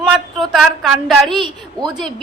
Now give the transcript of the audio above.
একমাত্র তার কাণ্ডারি। ও যে।